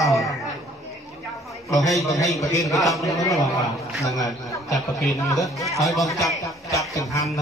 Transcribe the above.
បងហេងប្រគេនក៏ចាប់ហ្នឹងបងបាទហ្នឹងហើយចាប់ប្រគេនហ្នឹងទៅហើយបងចាប់ចង្ហាន់។